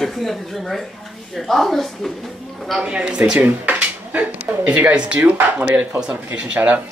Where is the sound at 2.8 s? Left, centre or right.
Right.